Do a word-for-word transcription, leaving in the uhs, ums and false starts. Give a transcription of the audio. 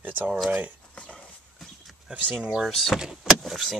It's alright. I've seen worse. I've seen